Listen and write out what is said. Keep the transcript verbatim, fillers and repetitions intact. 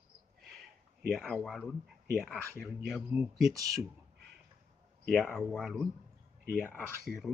Ya awalun, ya akhirun, ya mughitsu. Ya awalun, ya akhirun.